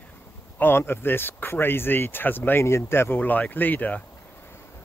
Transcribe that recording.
aren't of this crazy Tasmanian devil-like leader.